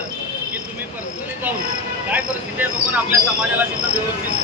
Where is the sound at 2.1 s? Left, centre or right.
Centre.